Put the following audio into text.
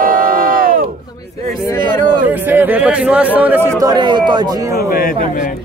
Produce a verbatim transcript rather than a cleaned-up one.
Terceiro! Terceiro! Vem a continuação dessa história aí, o Todinho. Também, também.